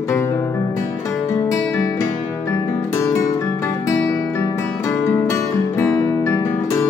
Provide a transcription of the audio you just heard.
(no speech)